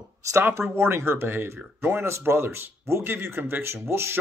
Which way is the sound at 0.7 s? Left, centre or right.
Right.